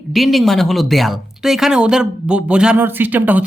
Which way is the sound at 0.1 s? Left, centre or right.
Centre.